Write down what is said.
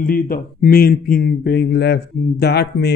The main thing being left that